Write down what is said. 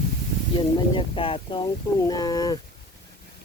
เปลี่ยนบรรยากาศท้องทุ่งนา